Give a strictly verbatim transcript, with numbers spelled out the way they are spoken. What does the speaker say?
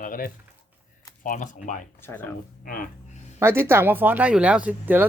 เราก็ได้ force มาสองใบ ใช่แล้ว สมมุติอ่า ไม่ที่ต่างว่า force ได้อยู่แล้วสิเดี๋ยวเรา